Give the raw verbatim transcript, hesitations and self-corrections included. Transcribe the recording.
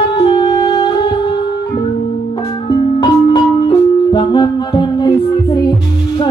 Panganten istri.